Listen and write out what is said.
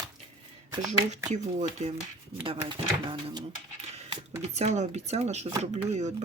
Жовті Води. Давайте глянемо. Обіцяла, обіцяла, що зроблю, і от.